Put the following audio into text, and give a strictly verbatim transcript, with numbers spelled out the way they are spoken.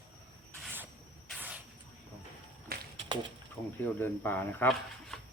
กุ๊กท่องเที่ยวเดินป่านะครับ